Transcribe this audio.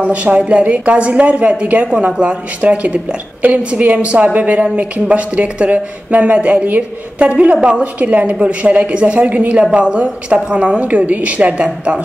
Şahidləri, qazilər və digər qonaqlar iştirak ediblər. Elm TV-yə müsahibə verən MEK-in baş direktoru Məmməd Əliyev tədbirlə bağlı fikirlərini bölüşərək Zəfər günü ilə bağlı kitabxananın gördüyü işlərdən danışdı.